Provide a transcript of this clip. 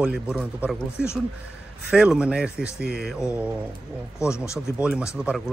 Όλοι μπορούν να το παρακολουθήσουν. Θέλουμε να έρθει ο κόσμος από την πόλη μας να το παρακολουθήσει.